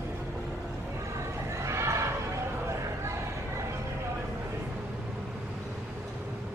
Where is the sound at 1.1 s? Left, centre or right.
Right.